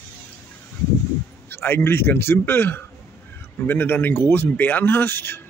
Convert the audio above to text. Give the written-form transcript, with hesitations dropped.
Ist eigentlich ganz simpel. Und wenn du dann den großen Bären hast,